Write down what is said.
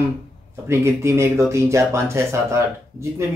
अपनी गिनती में 1 2 3 4 5 6 7 8 जितने भी।